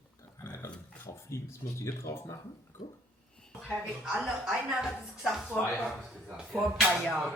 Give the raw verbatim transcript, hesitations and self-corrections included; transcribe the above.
Da kann er dann drauf fliegen. Das musst du hier drauf machen. Guck. Harry, alle, einer hat es gesagt vor, Zwei haben es gesagt. Vor ein paar Jahren.